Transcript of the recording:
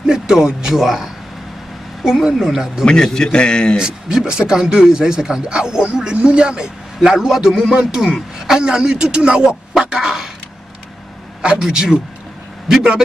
Ne tɔ dzɔa, womenɔna Menye fi ɛɛ. Bible 52, Esaïe 52, awɔ nu le nunya me, la loi de momentum, anya nu tutu na wɔ kpaka aɖu dzi lo. Biblia be.